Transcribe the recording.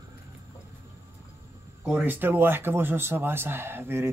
Koristelua ehkä voisi jossain vaiheessa.